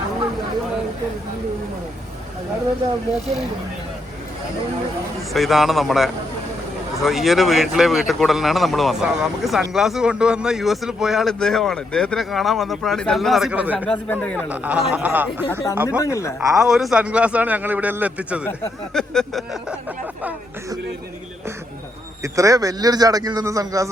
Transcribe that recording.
So ഇതാണ് നമ്മുടെ, so ഈ ഒരു വീട്ടിലെ വീട്ടിൽ കൂടലിനാണ് നമ്മൾ വന്നത്. നമുക്ക് സൺഗ്ലാസ് കൊണ്ടുവന്ന യുഎസിൽ പോയ ആൾ ഇദ്ദേഹമാണ്. ഇദ്ദേഹത്തിനെ കാണാൻ വന്നപ്പോഴാണ് ഇതെല്ലാം നടക്കുന്നത്. അപ്പൊ ആ ഒരു സൺഗ്ലാസ് ആണ് ഞങ്ങൾ ഇവിടെ എല്ലാം എത്തിച്ചത്. ഇത്രയും വലിയൊരു ചടങ്ങിൽ നിന്ന് സൺഗ്ലാസ്.